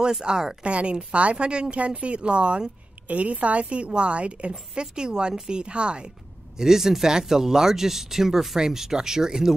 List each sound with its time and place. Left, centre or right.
0.2 s speech: centre
0.7 s a woman's voice: right
6.6 s speech: centre